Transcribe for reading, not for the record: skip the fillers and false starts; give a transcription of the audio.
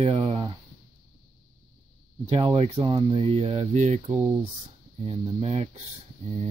Metallics on the vehicles and the mechs. And